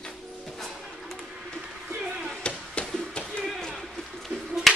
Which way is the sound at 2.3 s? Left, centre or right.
Left.